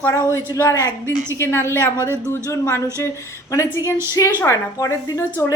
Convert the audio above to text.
করা হয়েছিল। আর একদিন চিকেন আনলে আমাদের দুজন মানুষের মানে চিকেন শেষ হয় না, পরের দিনও চলে।